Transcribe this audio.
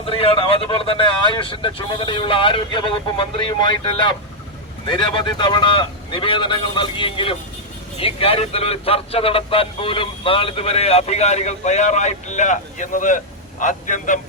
മന്ത്രിയാണ്. അതുപോലെ തന്നെ ആയുഷിന്റെ ചുമതലയുള്ള ആരോഗ്യ വകുപ്പ് മന്ത്രിയുമായിട്ടെല്ലാം നിരവധി തവണ നിവേദനങ്ങൾ നൽകിയെങ്കിലും ഈ കാര്യത്തിൽ ഒരു ചർച്ച നടത്താൻ പോലും നാളിതുവരെ അധികാരികൾ തയ്യാറായിട്ടില്ല എന്നത് അത്യന്തം.